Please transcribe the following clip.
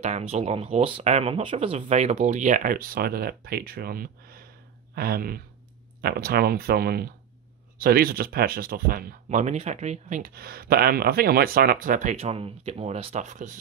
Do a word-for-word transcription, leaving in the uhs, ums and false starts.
Damsel on horse. Um, I'm not sure if it's available yet outside of their Patreon. Um, at the time I'm filming. So these are just purchased off um, MyMiniFactory, I think. But um, I think I might sign up to their Patreon and get more of their stuff, because